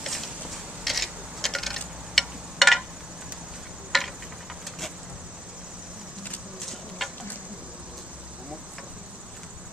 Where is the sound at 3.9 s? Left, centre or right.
Centre.